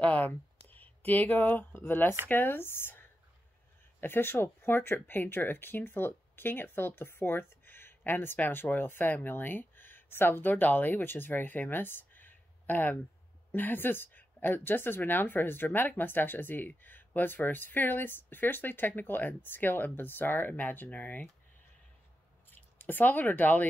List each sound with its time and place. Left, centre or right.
0.0 s a woman's voice: centre
22.5 s speech: left